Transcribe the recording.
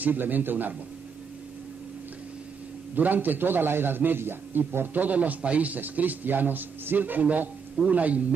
Visiblemente un árbol. Durante toda la Edad Media y por todos los países cristianos circuló una inmensa